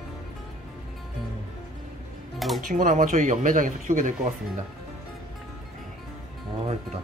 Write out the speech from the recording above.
이 친구는 아마 저희 연매장에서 키우게 될 것 같습니다. 아, 이쁘다.